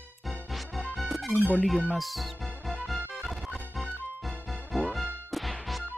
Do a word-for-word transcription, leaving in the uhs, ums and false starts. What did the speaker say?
Un bolillo más.